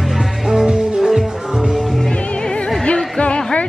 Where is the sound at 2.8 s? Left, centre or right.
Left.